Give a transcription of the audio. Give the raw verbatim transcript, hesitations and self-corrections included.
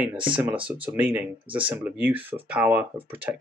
Has similar sorts of meaning as a symbol of youth, of power, of protection.